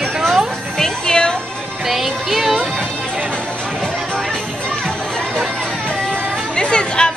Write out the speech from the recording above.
Thank you. Thank you. This is